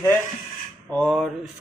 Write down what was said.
है। और।